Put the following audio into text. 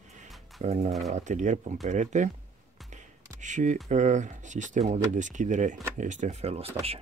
în atelier, pe perete. Și sistemul de deschidere este în felul ăsta așa.